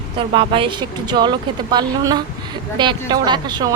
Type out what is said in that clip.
তোর বাবা এসে একটু জলও খেতে পারলো না, ব্যাগটাও রাখার সময়।